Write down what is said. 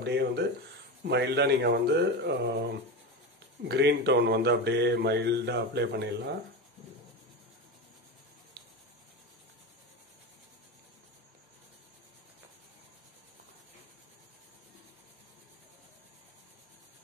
அப்படியே வந்து மைல்டாக நீங்கள் வந்து க்ரீன் டோன் வந்து அப்படியே மைல்டாக அப்ளை பண்ணிடலாம்.